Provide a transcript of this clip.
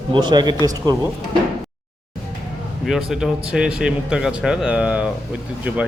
বসে আগে টেস্ট করব। ভিউয়ার্স, এটা হচ্ছে সেই মুক্তাগাছার ঐতিহ্যবাহী।